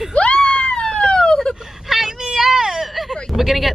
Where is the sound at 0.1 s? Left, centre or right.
Left.